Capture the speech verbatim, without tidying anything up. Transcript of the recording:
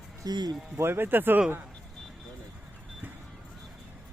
কি ভয় পাইতেছো?